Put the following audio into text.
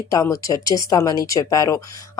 తాము చర్చిస్తామని చెప్పారు.